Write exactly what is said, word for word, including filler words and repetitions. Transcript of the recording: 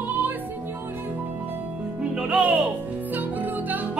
Oh, signore. No, no! Sono brutta.